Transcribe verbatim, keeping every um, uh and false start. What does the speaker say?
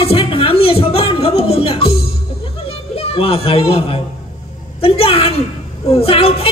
แชทหาเมียชาวบ้านเขาพวกมึงน่ะ ว่าใครว่าใคร สันดานสาวแค่